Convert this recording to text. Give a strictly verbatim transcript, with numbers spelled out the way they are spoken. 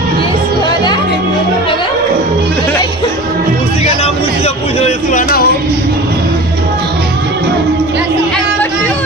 ये सुहाना है ना? उसी का नाम मुझसे पूछ रहे, सुहाना हो।